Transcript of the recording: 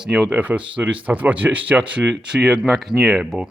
Od FS420, czy jednak nie, bo